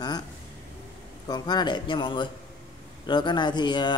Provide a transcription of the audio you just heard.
Đó. Còn khá là đẹp nha mọi người. Rồi cái này thì.